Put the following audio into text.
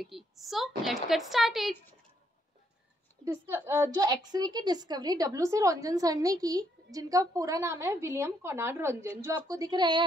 की। So let's get started. जो x ray की discovery WC Roentgen sir ने की, जिनका पूरा नाम है विलियम कोनार्ड रॉन्टजन, जो आपको दिख रहे हैं।